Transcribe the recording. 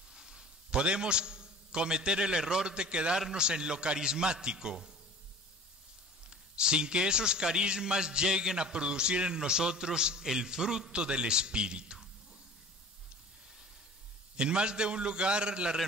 Podemos cometer el error de quedarnos en lo carismático, sin que esos carismas lleguen a producir en nosotros el fruto del Espíritu. En más de un lugar la